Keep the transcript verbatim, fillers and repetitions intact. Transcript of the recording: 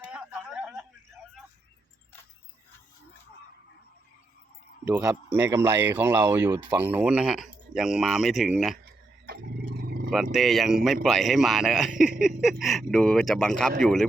ดูครับแม่กำไรของเราอยู่ฝั่งนู้นนะฮะ ยังมาไม่ถึงนะ กวนเต้ยังไม่ปล่อยให้มานะ ดูจะบังคับอยู่หรือ